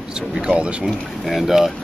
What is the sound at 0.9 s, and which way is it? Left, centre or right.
Speech, centre.